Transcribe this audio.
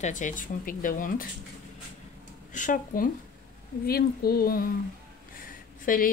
Uitați aici un pic de unt. Și acum vin cu felie.